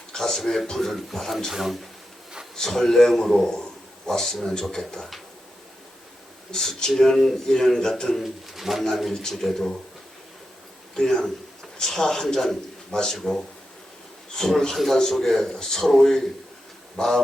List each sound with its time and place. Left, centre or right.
0.1 s speech: centre
2.6 s a man's voice: centre
6.5 s speech: centre
8.2 s speech: centre
8.8 s speech: centre
10.9 s speech: centre